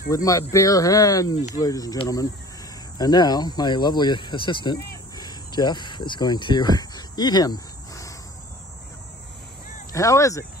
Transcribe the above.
With my bare hands, ladies and gentlemen. And now my lovely assistant, Jeff, is going to eat him. How is it?